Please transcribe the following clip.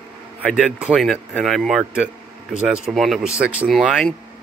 I did clean it and I marked it because that's the one that was 6 in line.